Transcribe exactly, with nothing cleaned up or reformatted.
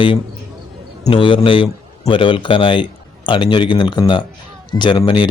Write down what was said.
New ഇയറിനെയും വരവേൽക്കാനായി അണിഞ്ഞൊരുങ്ങി നിൽക്കുന്ന ജർമ്മനിയിലെ.